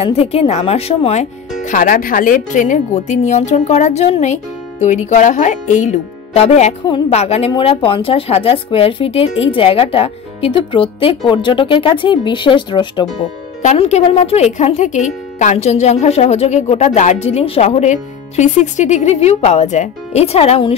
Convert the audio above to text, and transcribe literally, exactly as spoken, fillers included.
থেকে নামার সময় খাড়া ঢালের ট্রেনের গতি নিয়ন্ত্রণ করার জন্যই তৈরি করা হয় এই লুপ। তবে এখন বাগানে মোড়া পঞ্চাশ হাজার স্কোয়ার ফিটের এই জায়গাটা কিন্তু প্রত্যেক পর্যটকের কাছেই বিশেষ দ্রষ্টব্য, কারণ কেবলমাত্র এখান থেকেই কাঞ্চনজঙ্ঘা সহযোগে গোটা দার্জিলিং শহরের three sixty degree view পাওয়া যায়। এছাড়া।